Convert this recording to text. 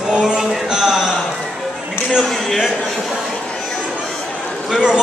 For beginning of the year, we were